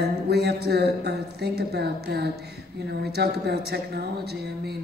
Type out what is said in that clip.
And we have to think about that. You know, when we talk about technology, I mean,